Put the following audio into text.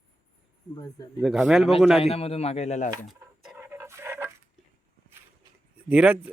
बस झालं. घमेल बघून आधी. चायनामधून मागायला होता. धीरज.